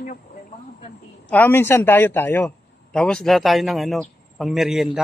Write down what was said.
Nyo po eh, mga hanggang dito. Ah, minsan tayo tayo. Tapos dala tayo ng ano, pang merienda.